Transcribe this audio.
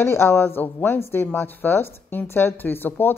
Early hours of Wednesday, March 1st, hinted to his support.